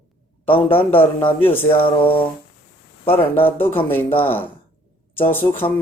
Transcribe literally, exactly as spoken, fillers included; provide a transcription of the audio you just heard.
တောင်တန်းသာသနာပြုဆရာတော်ပရန္တဒုက္ခမိန်တာကျော်စုခ